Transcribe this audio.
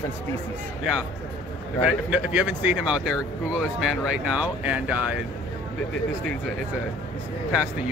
Species. Yeah. Right. If you haven't seen him out there, Google this man right now, and this dude's he's past the.